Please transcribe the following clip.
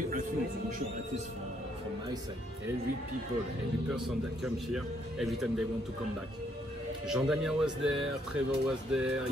I think for sure, at least from my side, every people, every person that comes here, every time they want to come back. Jean Damien was there, Trevor was there.